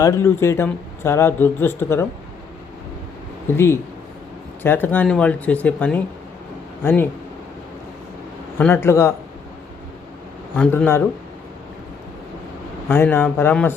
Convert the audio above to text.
దాడులు చేయటం చాలా దురదృష్టకరం. ఇది చేతకాని వాళ్ళు చేసే పని అని అన్నట్లుగా అంటున్నారు. ఆయన పరామర్శ.